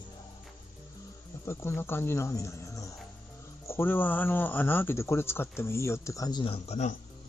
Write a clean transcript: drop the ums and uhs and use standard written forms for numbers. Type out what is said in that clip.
やっぱりこんな感じの網なんやな。これは穴開けてこれ使ってもいいよって感じなんかな。